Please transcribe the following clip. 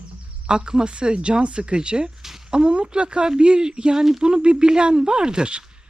Akması can sıkıcı ama mutlaka bir, yani bunu bir bilen vardır.